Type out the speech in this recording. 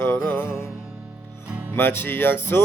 마치 약속.